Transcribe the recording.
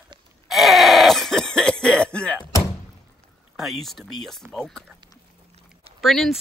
I used to be a smoker. Brennan.